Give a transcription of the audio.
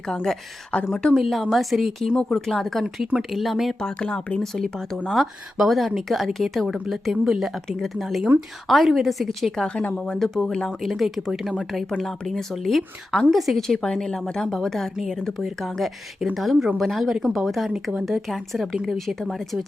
இருக்காங்க. அது மட்டும் இல்லாமல் சரி கீமோ கொடுக்கலாம், அதுக்கான ட்ரீட்மெண்ட் எல்லாமே பார்க்கலாம் அப்படின்னு சொல்லி பார்த்தோன்னா பவதாரணிக்கு அதுக்கேற்ற உடம்புல தெம்பு இல்லை அப்படிங்கிறதுனாலையும் ஆயுர்வேத சிகிச்சைக்காக நம்ம வந்து போகலாம், இலங்கைக்கு போயிட்டு நம்ம ட்ரை பண்ணலாம் அப்படின்னு சொல்லி அங்கே சிகிச்சை பலன் இல்லாமல் தான் பவதாரணி இறந்து போயிருக்காங்க. இருந்தாலும் ரொம்ப நாள் வரைக்கும் பவதாரணிக்கு வந்து கேன்சர் அப்படிங்கிற விஷயத்த மறைச்சு.